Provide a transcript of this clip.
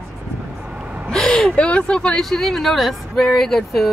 It was so funny, she didn't even notice. Very good food.